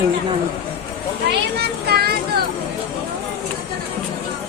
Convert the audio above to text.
కాదు.